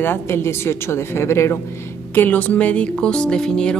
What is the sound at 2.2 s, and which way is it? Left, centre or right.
A woman's voice, left.